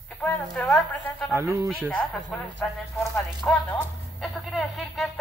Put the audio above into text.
Que pueden observar, presenta unas espinas, las cuales están en forma de cono. Esto quiere decir que esta